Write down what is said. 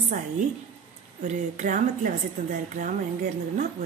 விவசாயி ஒரு கிராமத்தில் வசித்து வந்தார். கிராமம் எங்கே இருந்ததுன்னா